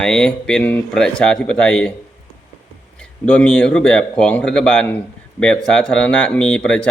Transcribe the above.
เป็นประชาธิปไตย โดยมีรูปแบบของรัฐบาลแบบสาธารณะมีประชา